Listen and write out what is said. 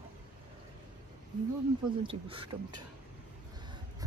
Irgendwo sind die bestimmt.